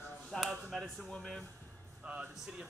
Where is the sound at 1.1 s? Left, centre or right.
Centre.